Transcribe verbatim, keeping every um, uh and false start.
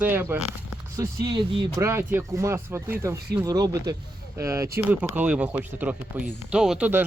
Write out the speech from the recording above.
Себе, сусіді, браття, кума, свати, там всім ви робите. Е, чи ви по калимах хочете трохи поїздити, то, то.